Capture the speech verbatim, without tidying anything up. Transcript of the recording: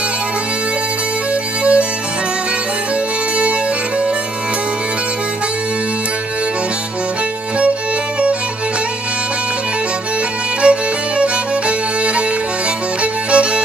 (no speech)